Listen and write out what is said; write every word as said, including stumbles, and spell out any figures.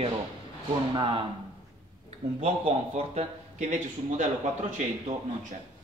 Con una, un buon comfort che invece sul modello quattrocento non c'è.